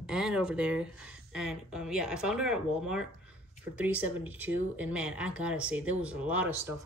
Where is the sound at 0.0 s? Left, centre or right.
Centre.